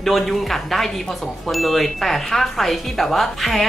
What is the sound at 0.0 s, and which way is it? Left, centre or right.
A woman's voice, centre.